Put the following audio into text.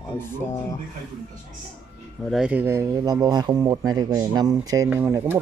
Ở đây thì cái Lambo 201 này thì phải nằm trên, nhưng mà lại có một.